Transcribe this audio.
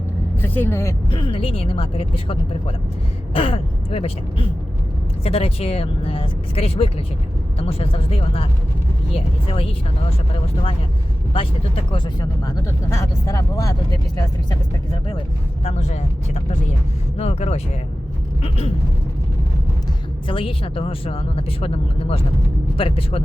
Суцільної лінії нема перед пішохідним переходом. Вибачте. Це, до речі, скоріш виключення, тому що завжди вона є. І це логічно, тому що перелаштування, бачите, тут також все нема. Ну тут стара була, тут де після острівця безпеки зробили, там уже, чи там теж є. Ну, коротше, це логічно, тому що, ну, на пішохідному не можна перед пішохідним.